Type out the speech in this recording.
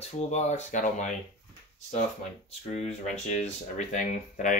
Toolbox, got all my stuff, my screws, wrenches, everything that I